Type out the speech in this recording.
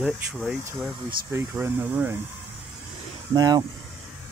Literally to every speaker in the room. Now,